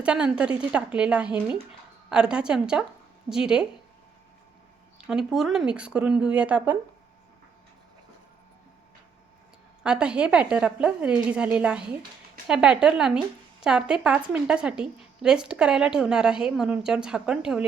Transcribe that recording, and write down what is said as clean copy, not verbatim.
त्याच्यानंतर इथे टाकलेला आहे मी अर्धा चमचा जिरे आणि पूर्ण मिक्स करून घेऊयात आपण. आता हे बॅटर आपलं रेडी झालेलं आहे. ह्या बॅटरला मी 4 ते 5 मिनटासाठी रेस्ट करायला ठेवणार आहे, म्हणून याच्यावर झाकण ठेवले.